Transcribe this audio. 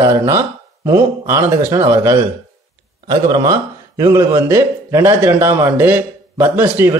யாருன்னா மு. ஆனந்தகிருஷ்ணன் அவர்கள். அதுக்கப்புறமா இவங்களுக்கு வந்து 2002ஆம் ஆண்டு பத்மஸ்ரீ.